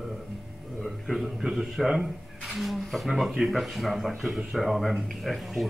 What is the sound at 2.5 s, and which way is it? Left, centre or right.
A man's voice, centre.